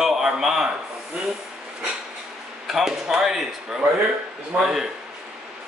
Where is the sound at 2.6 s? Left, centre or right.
Centre.